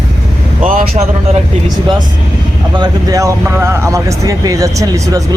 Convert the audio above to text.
অসাধারণ একটি লিচু গাছ আপনারা কিন্তু আমার কাছ থেকে পেয়ে যাচ্ছেন লিচু গাছগুলো।